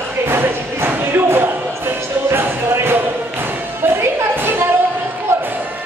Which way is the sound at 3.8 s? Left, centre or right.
Right.